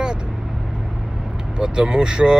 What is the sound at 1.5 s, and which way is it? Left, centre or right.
Speech, right.